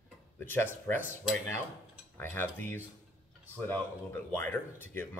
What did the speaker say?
The chest press right now, I have these slid out a little bit wider to give